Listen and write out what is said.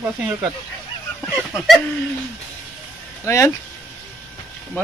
Klaseng haircut? Ano yan?